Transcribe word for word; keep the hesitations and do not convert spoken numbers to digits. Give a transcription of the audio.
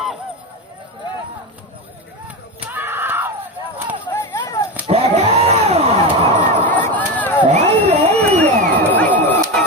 కేక!